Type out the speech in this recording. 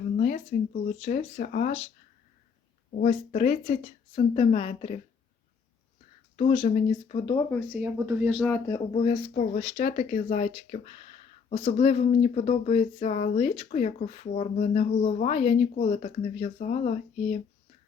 Вниз він получився аж ось 30 сантиметрів. Дуже мені сподобався, я буду в'язати обов'язково ще таких зайчиків. Особливо мені подобається личко, як оформлене, голова. Я ніколи так не в'язала і